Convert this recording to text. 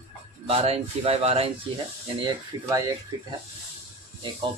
12 इंची बाई 12 इंची है, यानी 1 feet by 1 feet है। एक।